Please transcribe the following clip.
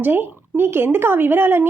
అజయ్, నీకెందుకు ఆ వివరాలన్నీ?